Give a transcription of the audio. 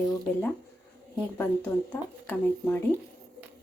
ಬೇವು ಬೆಲ್ಲ ಹೇಗೆ ಬಂತು ಅಂತ ಕಮೆಂಟ್ ಮಾಡಿ.